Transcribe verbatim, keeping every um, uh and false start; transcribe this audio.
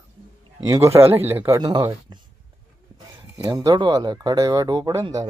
ઈંગોરા લઈ લે, ખડ ન હોય એમ થોડું હાલે, ખડે વાઢવું પડે ને તારે.